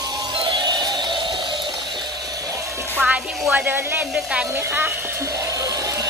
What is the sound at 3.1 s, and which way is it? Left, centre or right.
Speech, right.